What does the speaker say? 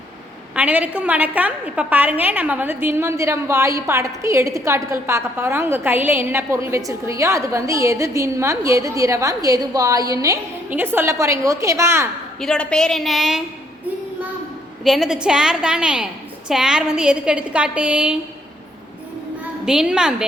அனைவருக்கும் வணக்கம். இப்போ பாருங்கள், நம்ம வந்து திண்மம் திரவம் வாயு பாடத்துக்கு எடுத்துக்காட்டுகள் பார்க்க போகிறோம். உங்கள் கையில் என்ன பொருள் வச்சுருக்கிறியோ அது வந்து எது திண்மம், எது திரவம், எது வாயுன்னு நீங்கள் சொல்ல போகிறீங்க. ஓகேவா? இதோட பேர் என்ன? இது என்னது? சேர் தானே? சேர் வந்து எதுக்கு எடுத்துக்காட்டு? திண்மம்.